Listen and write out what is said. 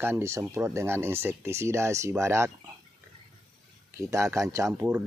Akan disemprot dengan insektisida Sibadak. Kita akan campur